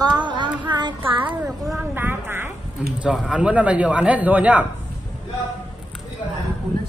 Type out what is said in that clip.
Con ăn hai cái rồi con ăn ba cái. Ừ, rồi ăn muốn ăn bao nhiêu ăn hết rồi nhá.